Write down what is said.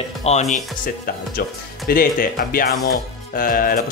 ogni settaggio. Vedete, abbiamo la